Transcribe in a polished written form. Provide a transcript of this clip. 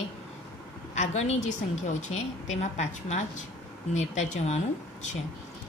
આગળની જે સંખ્યાઓ છે તેમાં 5 5 ઉમેરતા જવાનું છે.